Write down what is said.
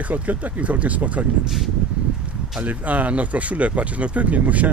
Piechotkę takim krokiem spokojnym. Ale, a no koszulę patrzysz, no pewnie musiałem.